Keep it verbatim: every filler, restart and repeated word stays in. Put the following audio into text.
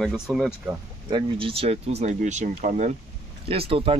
Słoneczka. Jak widzicie, tu znajduje się panel. Jest to tani.